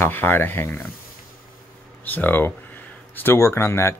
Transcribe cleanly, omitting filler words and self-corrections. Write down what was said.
How high to hang them. So still working on that.